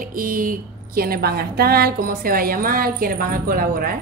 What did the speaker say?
Y quiénes van a estar, cómo se va a llamar, quiénes van a colaborar.